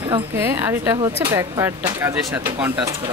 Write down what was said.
ওকে, আর এটা হচ্ছে ব্যাক পার্টটা, কাজের সাথে কন্ট্রাস্ট করা।